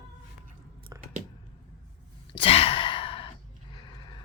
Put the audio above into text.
자.